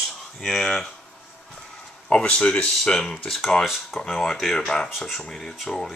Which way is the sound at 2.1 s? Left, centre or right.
Centre.